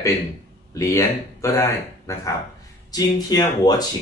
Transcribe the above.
เป็นเหรียญก็ได้นะครับ今天我请。